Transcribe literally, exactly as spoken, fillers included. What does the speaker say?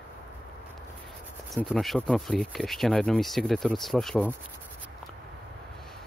Teď jsem tu našel knoflík, ještě na jednom místě, kde to docela šlo.